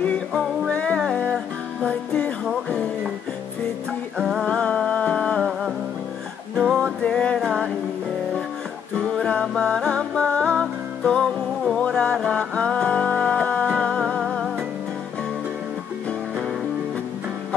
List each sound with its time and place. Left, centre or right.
0.7 s music: centre
4.2 s music: centre
4.6 s music: centre
7.0 s music: centre
7.3 s music: centre
8.9 s music: centre
14.2 s music: centre